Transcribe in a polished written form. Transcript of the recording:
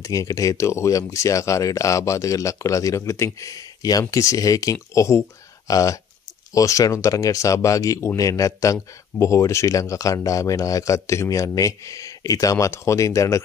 ඉතින් ඒකට හේතුව ඔහු යම්කිසි ආකාරයකට ආබාධයකට ලක් වෙලා තියෙනවා කියලා. ඉතින් යම්කිසි හේකින් ඔහු ඕස්ට්‍රේලියානු තරගයට සහභාගී වුණේ නැත්නම් බොහෝ විට ශ්‍රී ලංකා කණ්ඩායමේ නායකත්වය හිමියන්නේ ඉතාමත් හොඳින් දැනට.